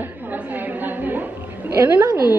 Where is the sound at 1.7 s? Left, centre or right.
Right.